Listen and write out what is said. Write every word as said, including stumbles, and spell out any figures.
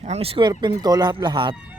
Ang square pin ko lahat-lahat.